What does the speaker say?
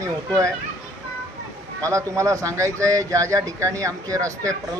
होतो आहे. मला तुम्हाला सांगायचं आहे, ज्या ज्या ठिकाणी आमचे रस्ते.